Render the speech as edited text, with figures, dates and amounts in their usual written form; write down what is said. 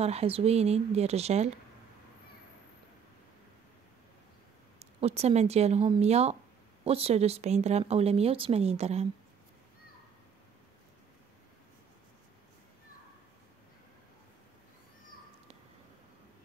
صراحة زوينين ديال الرجال، والثمن ديالهم 179 درهم اولا 180 درهم.